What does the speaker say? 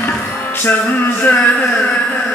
ചന്ദന.